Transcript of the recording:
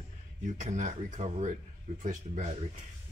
You cannot recover it. Replace the battery.